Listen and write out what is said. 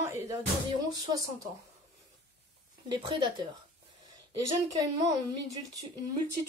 Est d'environ 60 ans. Les prédateurs. Les jeunes caïmans ont une multitude.